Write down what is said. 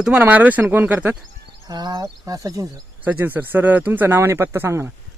तुम्हाला मार्गदर्शन कोण करतात? हा, Sachin sir. Sachin sir. Sir, तुमचं नाव आणि पत्ता सांगा ना.